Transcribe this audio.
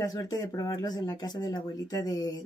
La suerte de probarlos en la casa de la abuelita de